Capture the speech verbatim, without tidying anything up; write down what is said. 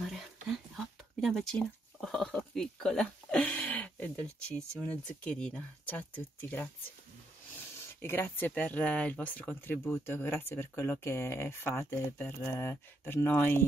Eh, hop, mi dai un bacino? Oh, piccola, è dolcissima, una zuccherina. Ciao a tutti, grazie. E grazie per il vostro contributo, grazie per quello che fate per, per noi.